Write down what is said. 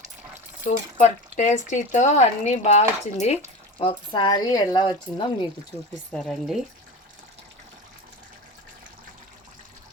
Super టేస్టీతో అన్నీ బాగా వచ్చింది. ఒకసారి ఎలా వచ్చిందో మీకు చూపిస్తారండి.